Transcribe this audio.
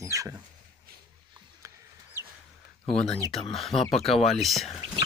Вон они там упаковались.